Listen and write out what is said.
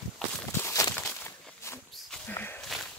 Oops.